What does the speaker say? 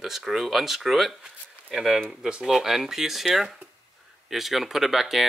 The screw, unscrew it, and then this little end piece here, you're just going to put it back in.